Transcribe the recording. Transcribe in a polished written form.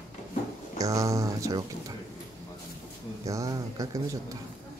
야, 잘 먹겠다. 야, 깔끔해졌다.